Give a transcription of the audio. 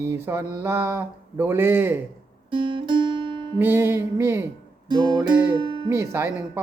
ซอลลาโดเล มีมีโดเลมีสายหนึ่งเป